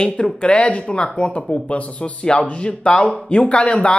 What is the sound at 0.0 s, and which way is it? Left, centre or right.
Speech, left.